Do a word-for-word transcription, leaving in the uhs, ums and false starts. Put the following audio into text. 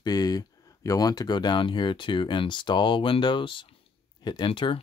B, you'll want to go down here to Install Windows, hit enter.